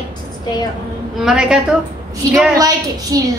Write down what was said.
To stay at home. Mereka tuh She don't like it. She